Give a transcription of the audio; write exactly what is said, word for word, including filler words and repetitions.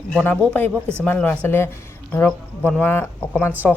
বনাবও পাৰিব। কিছুমান ল'ৰা ছোৱালীয়ে ধৰক বনোৱা অকণমান চখ।